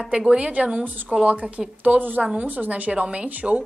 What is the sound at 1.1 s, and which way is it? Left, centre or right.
Speech, centre.